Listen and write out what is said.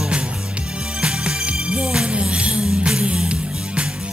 Warner Home Video.